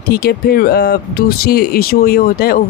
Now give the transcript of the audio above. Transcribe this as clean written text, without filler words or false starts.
ठीक है। फिर दूसरी इशू ये होता है।